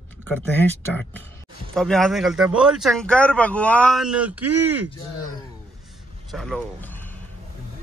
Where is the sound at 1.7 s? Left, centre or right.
Centre.